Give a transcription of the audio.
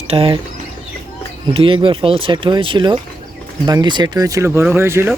দুই একবার ফল সেট হয়েছিল, বাঙ্গি সেট হয়েছিল, বড় হয়েছিল।